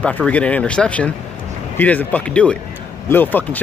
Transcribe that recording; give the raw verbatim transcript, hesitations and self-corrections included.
After we get an interception, he doesn't fucking do it. Little fucking.